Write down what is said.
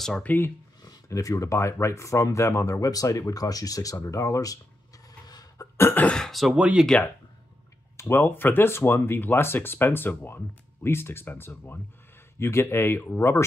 MSRP. And if you were to buy it right from them on their website, it would cost you $600. So what do you get? Well, for this one, the less expensive one, least expensive one, you get a rubber